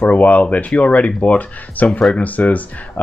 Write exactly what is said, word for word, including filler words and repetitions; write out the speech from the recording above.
For a while, that you already bought some fragrances.